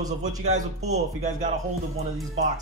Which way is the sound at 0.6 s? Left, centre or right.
Right.